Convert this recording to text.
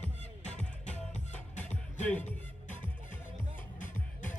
जी।